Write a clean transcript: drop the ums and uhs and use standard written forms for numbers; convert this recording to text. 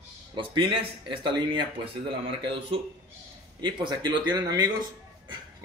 Los pines, esta línea pues es de la marca Edosu. Y pues aquí lo tienen, amigos.